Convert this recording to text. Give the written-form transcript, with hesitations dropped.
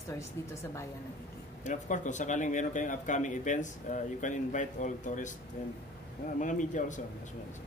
Dito sa bayan ng Iguig. And of course, kung sakaling meron kayong upcoming events, you can invite all tourists and mga media also, national.